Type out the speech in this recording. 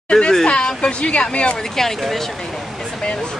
This time, because you got me over the county commission meeting. It's Amanda.